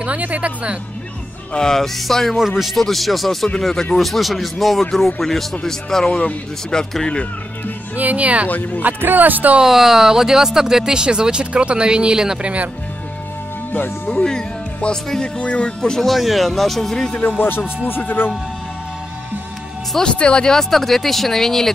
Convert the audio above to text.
Но они это и так знают. А сами, может быть, что-то сейчас особенное такое услышали из новых групп или что-то из старого для себя открыли? Не-не, открыла, что Владивосток 2000 звучит круто на виниле, например. Так, ну и последнее какое-нибудь пожелание нашим зрителям, вашим слушателям. Слушайте Владивосток 2000 на виниле.